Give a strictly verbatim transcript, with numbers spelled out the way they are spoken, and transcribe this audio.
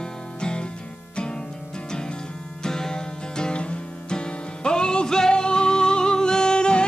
Oh, velden.